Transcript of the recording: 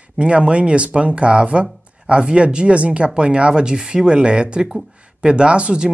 Minha mãe me espancava, havia dias em que apanhava de fio elétrico, pedaços de